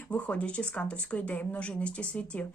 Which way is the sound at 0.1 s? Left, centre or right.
Left.